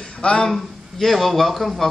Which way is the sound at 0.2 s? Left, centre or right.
Centre.